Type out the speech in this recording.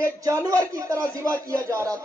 एक जानवर की तरह ज़िबा किया जा रहा था।